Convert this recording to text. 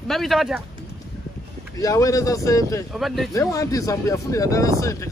Babiyita batya? Yaweereza sente. Obadde ki? Naye wantiisa mbu yafunira ddala sente.